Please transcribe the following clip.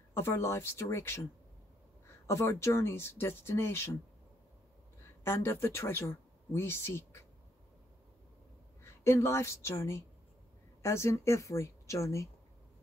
Of our life's direction, of our journey's destination, and of the treasure we seek. In life's journey, as in every journey,